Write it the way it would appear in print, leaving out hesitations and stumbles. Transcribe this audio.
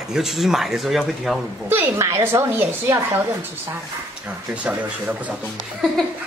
以后出去买的时候要会挑萝卜。对，买的时候你也是要挑这种紫砂的。啊，跟小刘学到不少东西。